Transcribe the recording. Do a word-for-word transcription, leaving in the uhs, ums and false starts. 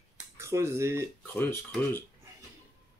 Creuser. Creuse, creuse.